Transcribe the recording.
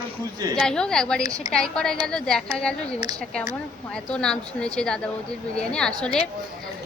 যাই হোক, একবার এসে ট্রাই করা গেল, দেখা গেল জিনিসটা কেমন। এত নাম শুনেছি দাদা বৌদির বিরিয়ানি, আসলে।